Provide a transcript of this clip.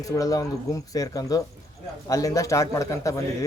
ಫ್ರೆಂಡ್ಸ್ಗಳೆಲ್ಲ ಒಂದು ಗುಂಪು ಸೇರ್ಕೊಂಡು ಅಲ್ಲಿಂದ ಸ್ಟಾರ್ಟ್ ಮಾಡ್ಕೊಂತ ಬಂದಿದ್ದೀವಿ.